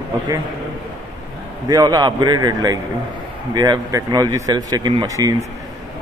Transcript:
Okay, they all are upgraded, like they have technology, self-check-in machines.